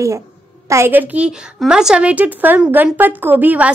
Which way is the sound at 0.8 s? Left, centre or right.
Right.